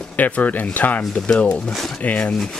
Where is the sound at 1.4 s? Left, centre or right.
Left.